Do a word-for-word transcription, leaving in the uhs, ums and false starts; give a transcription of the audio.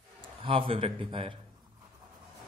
Half wave rectifier.